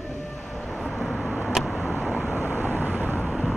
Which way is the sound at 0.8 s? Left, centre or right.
Centre.